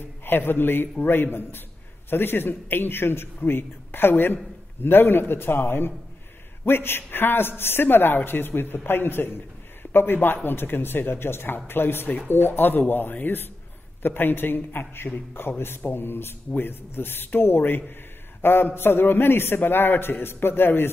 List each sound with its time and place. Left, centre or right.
0.2 s a man's voice: left